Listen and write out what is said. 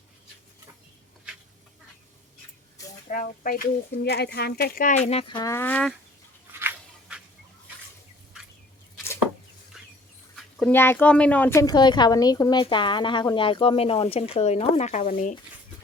เดี๋ยวเราไปดูคุณยายทานใกล้ ๆนะคะ คุณยายก็ไม่นอนเช่นเคยค่ะ วันนี้คุณแม่จ๋านะคะ คุณยายก็ไม่นอนเช่นเคยเนาะนะคะ วันนี้